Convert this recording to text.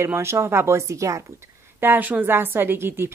کرمانشاه و بازیگر بود. در 16 سالگی.